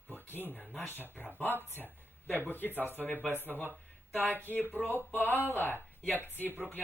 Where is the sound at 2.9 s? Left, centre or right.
Left.